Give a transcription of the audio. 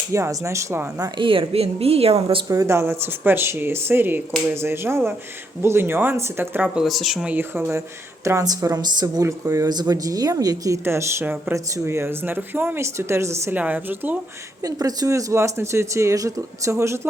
Я знайшла на Airbnb, я вам розповідала це в першій серії, коли заїжджала. Були нюанси, так трапилося, що ми їхали трансфером з Цибулькою з водієм, який теж працює з нерухомістю, теж заселяє в житло. Він працює з власницею цього житла.